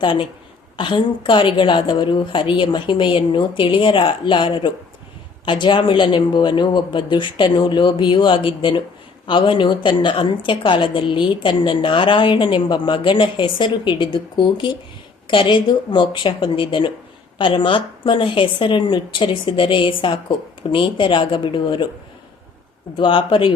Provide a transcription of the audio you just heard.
ತಾನೆ. ಅಹಂಕಾರಿಗಳಾದವರು ಹರಿಯ ಮಹಿಮೆಯನ್ನು ತಿಳಿಯಲಾರರು. ಅಜಾಮಿಳನೆಂಬುವನು ಒಬ್ಬ ದುಷ್ಟನೂ ಲೋಭಿಯೂ ಆಗಿದ್ದನು. ಅವನು ತನ್ನ ಅಂತ್ಯಕಾಲದಲ್ಲಿ ತನ್ನ ನಾರಾಯಣನೆಂಬ ಮಗನ ಹೆಸರು ಹಿಡಿದು ಕೂಗಿ ಕರೆದು ಮೋಕ್ಷ ಹೊಂದಿದನು. ಪರಮಾತ್ಮನ ಹೆಸರನ್ನುಚ್ಚರಿಸಿದರೆ ಸಾಕು, ಪುನೀತರಾಗಬಿಡುವರು. ದ್ವಾಪರ.